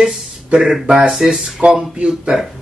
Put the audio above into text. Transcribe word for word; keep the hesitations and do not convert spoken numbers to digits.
Berbasis komputer.